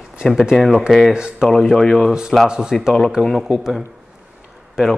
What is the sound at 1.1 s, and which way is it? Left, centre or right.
Speech, centre.